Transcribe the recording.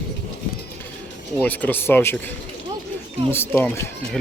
Ось красавчик. Мустанг.